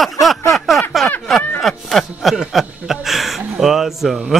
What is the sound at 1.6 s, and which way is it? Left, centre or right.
Speech, centre.